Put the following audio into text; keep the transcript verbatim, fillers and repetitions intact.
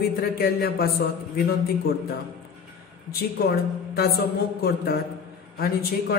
पवित्र केल्ल्या पासत विनंती करता, जी कोण ताचो मोग करतात आनी जी कोण.